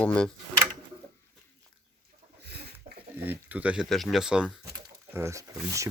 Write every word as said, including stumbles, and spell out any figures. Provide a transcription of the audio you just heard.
I tutaj się też niosą. Sprawdzimy.